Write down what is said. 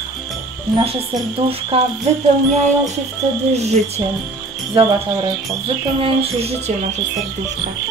Nasze serduszka wypełniają się wtedy życiem. Zobacz, Aurelko, wypełniają się życiem nasze serduszka.